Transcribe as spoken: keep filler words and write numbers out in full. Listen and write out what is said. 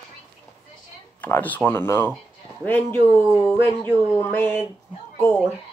I just want to know. When you when you make go.